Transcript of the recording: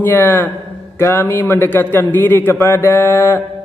Kami mendekatkan diri kepada.